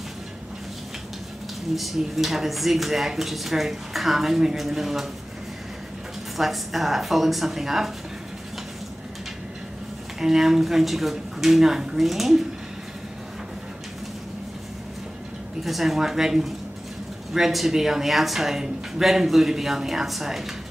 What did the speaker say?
You see we have a zigzag, which is very common when you're in the middle of folding something up. And now I'm going to go green on green because I want red and red to be on the outside and red and blue to be on the outside.